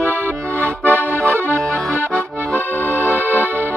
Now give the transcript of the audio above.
(no speech)